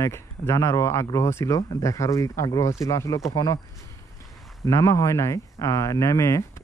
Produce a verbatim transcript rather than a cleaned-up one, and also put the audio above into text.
জানারও আগ্রহ ছিল, দেখারও আগ্রহ ছিল। আসলে কখনো নামা হয় নাই, নেমে।